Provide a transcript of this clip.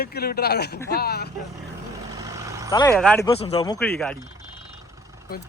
1 kilometre. चला या गाडी बसून जाऊ, मोकळी गाडी.